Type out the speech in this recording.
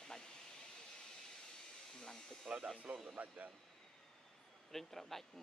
ដាច់កម្លាំងទឹក ឥឡូវដាក់ស្លូតក៏ដាច់ដែរ រឿងត្រូវដាច់។